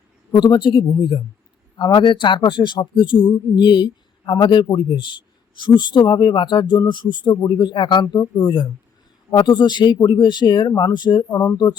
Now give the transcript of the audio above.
প্রথম হচ্ছে কি ভূমিকা। আমাদের চারপাশে সব কিছু নিয়েই আমাদের পরিবেশ। সুস্থভাবে বাঁচার জন্য সুস্থ পরিবেশ একান্ত প্রয়োজন। অথচ সেই পরিবেশের মানুষের অনন্ত।